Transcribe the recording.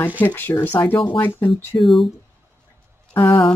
My pictures. I don't like them too.